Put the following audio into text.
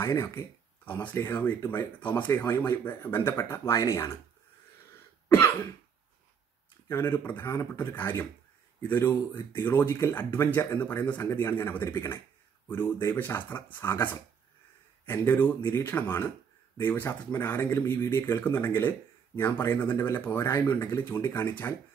വായനയൊക്കെ Thomas ശ്ലീഹായുമായി ബന്ധപ്പെട്ട വായനയാണ്. ഞാനൊരു പ്രധാനപ്പെട്ടൊരു കാര്യം, ഇതൊരു തിയോളജിക്കൽ അഡ്വഞ്ചർ എന്ന് പറയുന്ന സംഗതിയാണ് ഞാൻ അവതരിപ്പിക്കണേ. ഒരു ദൈവശാസ്ത്ര സാഹസം, എന്റെ ഒരു നിരീക്ഷണമാണ്. ദൈവശാസ്ത്രജ്ഞന്മാരാരെങ്കിലും ഈ വീഡിയോ കേൾക്കുന്നുണ്ടെങ്കിൽ ഞാൻ പറയുന്നതിന്റെ വല്ല പോരായ്മയുണ്ടെങ്കിൽ ചൂണ്ടിക്കാണിച്ചാൽ